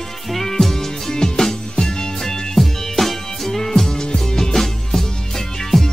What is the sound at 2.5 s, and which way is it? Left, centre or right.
Music, centre.